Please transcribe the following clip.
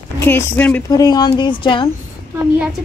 Okay, she's going to be putting on these gems. Mom, you have to.